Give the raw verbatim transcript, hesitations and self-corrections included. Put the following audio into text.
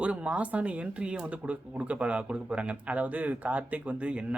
ஒரு மாசான என்ட்ரியும் வந்து குடுக்க கொடுக்க கொடுக்க போகிறாங்க. அதாவது கார்த்திக் வந்து என்ன.